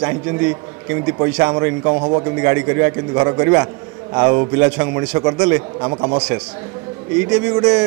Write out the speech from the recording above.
ଚାହିଁଛନ୍ତି କେମିତି ପଇସା ଆମର ଇନକମ୍ ହେବ, କେମିତି ଗାଡ଼ି କରିବା, କେମିତି ଘର କରିବା, ଆଉ ପିଲା ଛୁଆଙ୍କୁ ମଣିଷ କରିଦେଲେ ଆମ କାମ ଶେଷ। ଏଇଟା ବି ଗୋଟେ।